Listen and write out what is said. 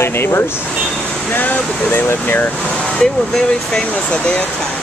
They neighbors? No, because they live near. They were very famous at their time.